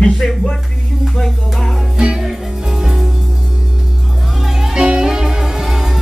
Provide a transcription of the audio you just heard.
He said, what do you think about?